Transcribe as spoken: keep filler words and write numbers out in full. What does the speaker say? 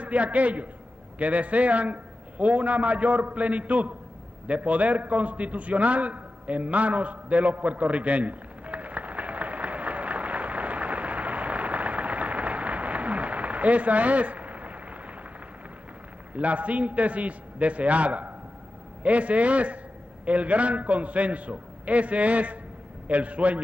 De aquellos que desean una mayor plenitud de poder constitucional en manos de los puertorriqueños. Esa es la síntesis deseada. Ese es el gran consenso. Ese es el sueño.